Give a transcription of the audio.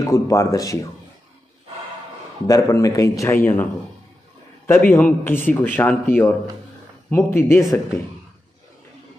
बिल्कुल पारदर्शी हो, दर्पण में कहीं झाइयाँ ना हो, तभी हम किसी को शांति और मुक्ति दे सकते हैं।